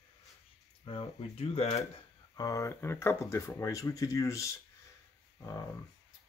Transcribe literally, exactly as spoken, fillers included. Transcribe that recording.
Now we do that uh, in a couple different ways. We could use um,